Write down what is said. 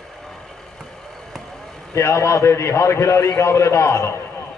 کیا بات ہے جی، ہر کھلاڑی قابل داد۔